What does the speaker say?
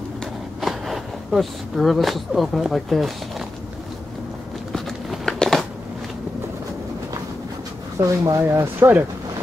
Oh, screw it, let's just open it like this. Selling my Strider.